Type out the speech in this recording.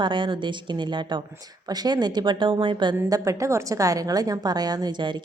പറയാൻ ഉദ്ദേശിക്കുന്നില്ല കേട്ടോ. പക്ഷേ നെറ്റിപ്പട്ടവുമായി ബന്ധപ്പെട്ട് കുറച്ച് കാര്യങ്ങൾ ഞാൻ പറയാമെന്ന് വിചാരിക്കും.